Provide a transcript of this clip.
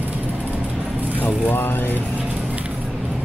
Hawaii.